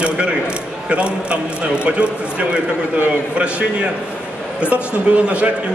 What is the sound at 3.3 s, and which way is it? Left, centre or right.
A man's voice, right.